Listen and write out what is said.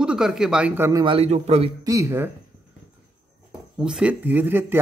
करके बाइंग करने वाली जो प्रवृत्ति है उसे धीरे धीरे।